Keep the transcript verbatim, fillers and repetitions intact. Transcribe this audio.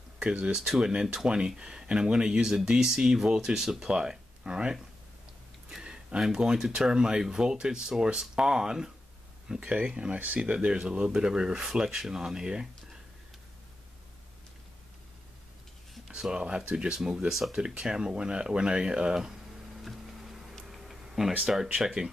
'cause there's two and then twenty, and I'm gonna use a D C voltage supply. All right, I'm going to turn my voltage source on. Okay, and I see that there's a little bit of a reflection on here, so I'll have to just move this up to the camera when I when I uh, when I start checking.